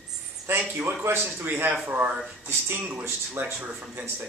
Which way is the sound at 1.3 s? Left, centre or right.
Right.